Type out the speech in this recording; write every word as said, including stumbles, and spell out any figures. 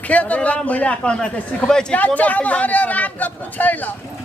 खेत हरे राम भैया कहना छै, सिखबै छी कोनो भैया। हरे राम के पूछै ला।